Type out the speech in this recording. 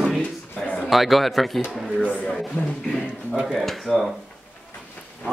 All right, go ahead, Frankie. It's gonna be really great. Okay, so.